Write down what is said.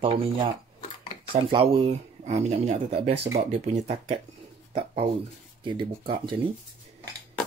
Atau minyak sunflower. Minyak-minyak tu tak best sebab dia punya takat tak power. Okay, dia buka macam ni.